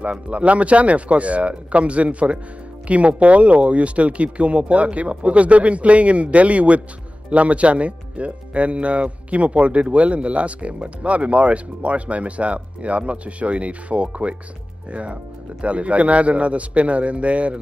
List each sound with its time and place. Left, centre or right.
0.0 s speech: right